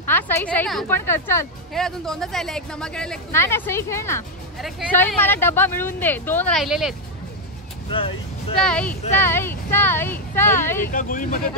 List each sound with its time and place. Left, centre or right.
0.0 s speech: centre
7.9 s speech: centre
8.6 s speech: centre
10.9 s speech: left